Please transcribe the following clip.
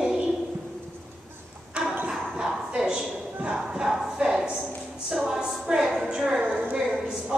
I'm a pout pout fish with a pout pout face, so I spread the dreary wearies.